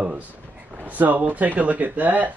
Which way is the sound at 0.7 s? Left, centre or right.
Right.